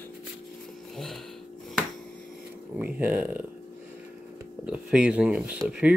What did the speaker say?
We have the Phasing of Sefir.